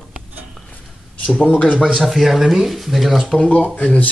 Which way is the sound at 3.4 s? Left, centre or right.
Left.